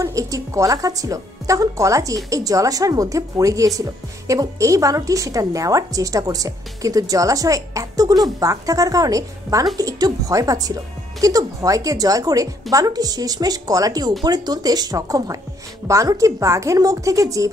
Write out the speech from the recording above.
একটি কলা খাচ্ছিল, তখন কলাটি এই জলাশয়ের মধ্যে পড়ে গিয়েছিল এবং এই বানরটি সেটা নেওয়ার চেষ্টা করছে, কিন্তু জলাশয়ে এতগুলো বাঘ থাকার কারণে বানরটি একটু ভয় পাচ্ছিল। কিন্তু ভয়কে জয় করে বানরটি শেষমেশ কলাটি উপরে তুলতে সক্ষম হয়। বানরটি বাঘের মুখ থেকে যে